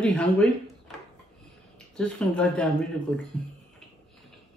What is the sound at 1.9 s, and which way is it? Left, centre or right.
Speech, centre.